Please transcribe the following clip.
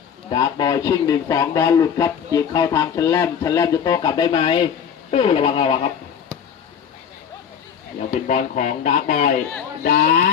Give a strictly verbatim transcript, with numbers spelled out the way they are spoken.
ดาร์กบอยชิงหนึ่งสองบอลหลุดครับจีบเข้าทางชันแลมชันแลมจะโต้กลับได้ไหมโอ้ระวังระวังครับ ยังเป็นบอลของดาร์กบอยดา